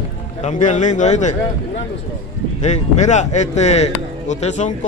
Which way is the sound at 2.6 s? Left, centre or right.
Left.